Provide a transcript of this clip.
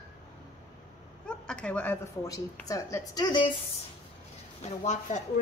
Oh, okay, we're over 40. So let's do this. I'm going to wipe that.